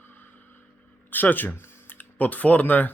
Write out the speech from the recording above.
Trzecie. Potworne